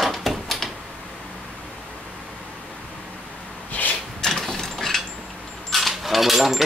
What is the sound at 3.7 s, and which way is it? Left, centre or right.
Rub, left.